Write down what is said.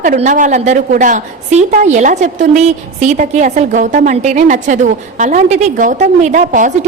అక్కడ ఉన్న వాళ్ళందరూ కూడా సీత ఎలా చెప్తుంది, సీతకి అసలు గౌతమ్ అంటేనే నచ్చదు, అలాంటిది గౌతమ్ మీద పాజిటివ్.